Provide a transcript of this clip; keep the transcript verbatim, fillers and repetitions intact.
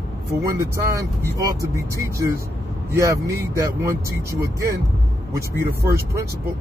For when the time ye ought to be teachers, ye have need that one teach you again, which be the first principle.